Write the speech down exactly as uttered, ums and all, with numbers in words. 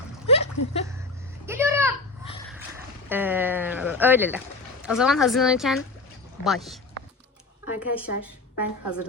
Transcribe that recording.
Geliyorum. Ee, öyleli. O zaman hazırlanırken bye. Arkadaşlar, ben hazırlandım.